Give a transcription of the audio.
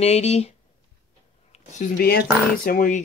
80. Susan B. Anthony's, and we